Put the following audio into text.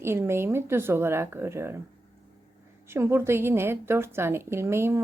İlmeğimi düz olarak örüyorum. Şimdi burada yine 4 tane ilmeğim.